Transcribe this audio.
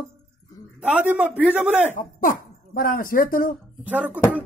దాదిమ్మ బీజములే. అబ్బా, మరి ఆమె చేతులు జరుకుతుంటే.